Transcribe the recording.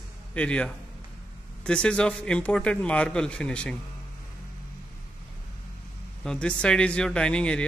Area. This is of imported marble finishing. Now this side is your dining area.